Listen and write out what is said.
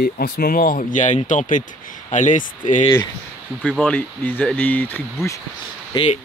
Et en ce moment, il y a une tempête à l'est et vous pouvez voir les trucs bougent. Et